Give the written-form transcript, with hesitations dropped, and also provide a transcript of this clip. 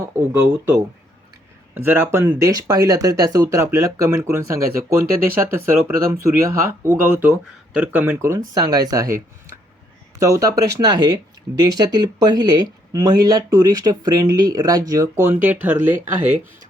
उगवतो? जर आपण देश पाहिला तर त्याचं उत्तर आपल्याला कमेंट करून सांगायचं. कोणत्या देशात सर्वप्रथम सूर्य हा उगवतो, तर कमेंट करून सांगायचं आहे. चौथा प्रश्न आहे, देशातील पहिले महिला टुरिस्ट फ्रेंडली राज्य कोणते ठरले आहे?